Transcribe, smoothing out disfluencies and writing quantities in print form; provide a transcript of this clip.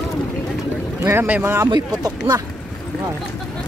Ngayon, may mga amoy putok na.